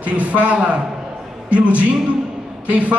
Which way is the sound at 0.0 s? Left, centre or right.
Right.